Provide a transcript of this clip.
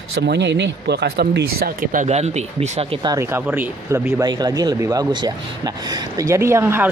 Semuanya ini full custom bisa kita ganti, bisa kita recovery, lebih baik lagi, lebih bagus ya. Nah, jadi yang harus